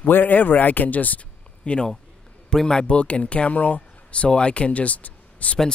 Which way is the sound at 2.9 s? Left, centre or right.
Left.